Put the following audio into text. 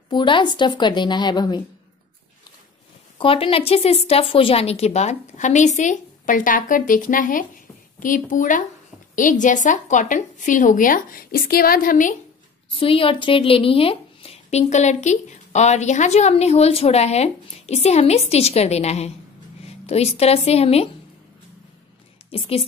पूरा स्टफ कर देना है। अब हमें कॉटन अच्छे से स्टफ हो जाने के बाद हमें इसे पलटाकर देखना है कि पूरा एक जैसा कॉटन फिल हो गया। इसके बाद हमें सुई और थ्रेड लेनी है पिंक कलर की, और यहाँ जो हमने होल छोड़ा है इसे हमें स्टिच कर देना है। तो इस तरह से हमें इसकी